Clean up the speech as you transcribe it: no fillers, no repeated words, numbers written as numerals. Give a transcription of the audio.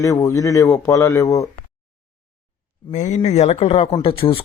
లేవు, ఇల్లు లేవు, పొలాలు లేవు. మెయిన్ ఎలకలు రాకుండా చూసుకో.